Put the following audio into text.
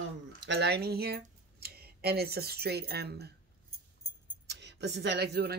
A lining here, and it's a straight M. But since I like to do it on